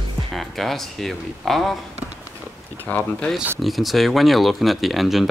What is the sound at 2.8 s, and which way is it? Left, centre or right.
Speech, left.